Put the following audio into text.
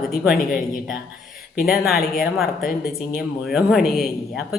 പകുതി പണി കഴിഞ്ഞിട്ടാ. പിന്നെ നാളികേരം വറുത്തുണ്ട് വെച്ചെങ്കിൽ മുഴുവൻ പണി കഴിഞ്ഞ്. അപ്പോൾ.